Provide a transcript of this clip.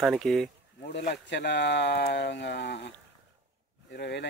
మొత్తానికి? 3,20,000.